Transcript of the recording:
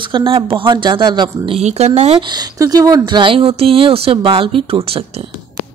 करना है, बहुत ज़्यादा रब नहीं करना है क्योंकि वो ड्राई होती है, उससे बाल भी टूट सकते हैं।